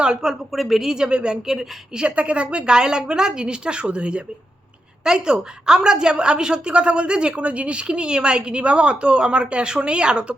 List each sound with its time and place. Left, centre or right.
0.0 s speech: centre
0.5 s speech: centre
0.9 s a woman's voice: right
2.0 s a woman's voice: right